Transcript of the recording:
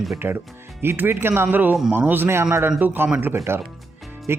పెట్టాడు. ఈ ట్వీట్ కింద అందరూ మనోజ్నే అన్నాడంటూ కామెంట్లు పెట్టారు.